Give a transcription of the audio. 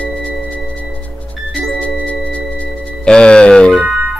Hey.